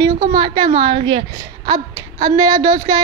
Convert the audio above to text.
को मारता है, मार गया। अब मेरा दोस्त कह।